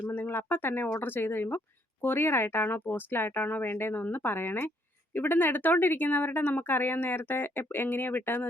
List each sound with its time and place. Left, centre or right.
0.1 s speech: left